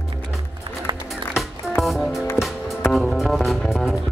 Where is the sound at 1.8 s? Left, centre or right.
Centre.